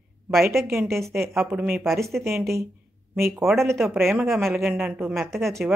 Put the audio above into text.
బయటకు గెంటేస్తే అప్పుడు మీ పరిస్థితి ఏంటి? మీ కోడలితో ప్రేమగా మెలగండి అంటూ మెత్తగా.